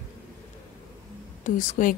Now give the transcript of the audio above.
तो इसको एक